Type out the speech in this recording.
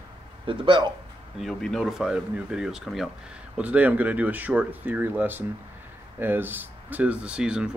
Hit the bell and you'll be notified of new videos coming out. Well, today I'm going to do a short theory lesson as 'tis the season.